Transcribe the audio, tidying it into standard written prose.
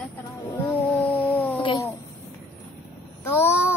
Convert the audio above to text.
Oke. Tuh.